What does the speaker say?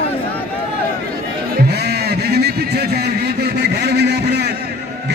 ہاں، بجلی پچھے چل گئی، ادھر بھائی گھر وی اپنا۔